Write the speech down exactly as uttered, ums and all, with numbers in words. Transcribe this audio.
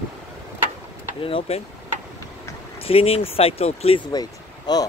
It didn't open. Cleaning cycle, please wait. Oh.